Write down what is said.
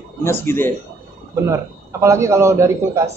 Nges gitu ya. Bener. Apalagi kalau dari kulkas.